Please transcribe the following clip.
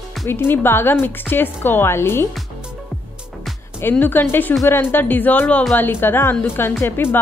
వీటిని బాగా మిక్స్ చేసుకోవాలి, ఎందుకంటే షుగర్ అంతా డిజాల్వ్ అవ్వాలి కదా, అందుకని చెప్పి.